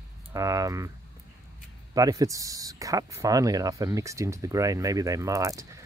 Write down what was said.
But if it's cut finely enough and mixed into the grain, maybe they might.